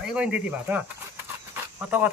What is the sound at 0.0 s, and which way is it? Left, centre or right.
Speech, centre.